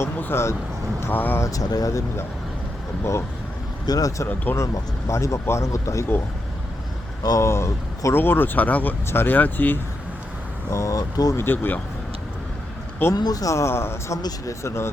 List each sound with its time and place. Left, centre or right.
0.2 s speech: left
1.4 s speech: left
3.8 s speech: left
4.5 s speech: left
7.2 s speech: left
7.4 s speech: left
10.7 s speech: left
11.3 s speech: left
13.1 s speech: left
14.2 s speech: left